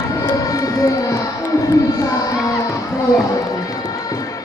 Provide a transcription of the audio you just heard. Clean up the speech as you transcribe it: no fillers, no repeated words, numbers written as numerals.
Kwizera Ukwishaka Zawadi.